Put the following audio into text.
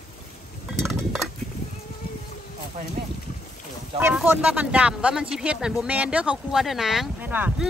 เข้มข้นว่ามันดำ ว่ามันสิเผ็ด มันบ่แม่นเด้อ ข้าวคั่วเด้อนาง แม่นว่ะ